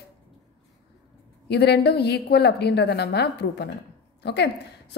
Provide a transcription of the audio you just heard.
இது ரெண்டும் ஈக்குவல் அப்படின்றத நம்ம ப்ரூவ் பண்ணணும். ஓகே.